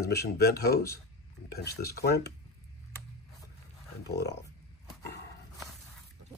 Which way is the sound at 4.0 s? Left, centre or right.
Left.